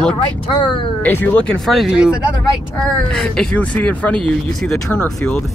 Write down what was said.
Right turn. If you look in front of you, another right turn. If you see in front of you, you see the Turner Field.